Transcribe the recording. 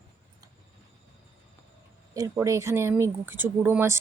এরপরে এখানে আমি কিছু গুঁড়ো মাছ।